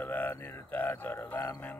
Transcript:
Нэрта 6000.